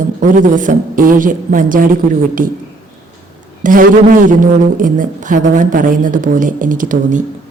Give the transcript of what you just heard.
ഒരു ദിവസം 7 മഞ്ചാടിക്കുരു കിട്ടി. ധൈര്യമായി ഇരുന്നോളൂ എന്ന് ഭഗവാൻ പറയുന്നത് പോലെ എനിക്ക് തോന്നി.